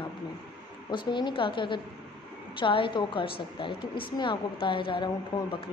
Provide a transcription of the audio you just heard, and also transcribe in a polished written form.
आपने। उसमें ये नहीं कहा कि अगर चाहे तो कर सकता है, लेकिन इसमें आपको बताया जा रहा है ऊँटों और बकरियों।